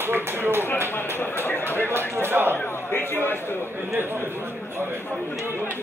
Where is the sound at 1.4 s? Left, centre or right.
Left.